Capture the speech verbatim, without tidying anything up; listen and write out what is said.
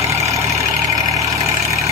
(no speech)